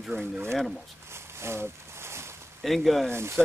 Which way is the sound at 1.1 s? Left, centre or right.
Right.